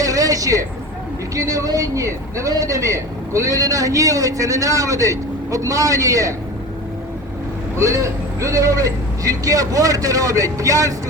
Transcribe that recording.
Речі, які не видні, невидимі, коли людина гнівається, ненавидить, обманює. Коли люди роблять, жінки аборти роблять, п'янство.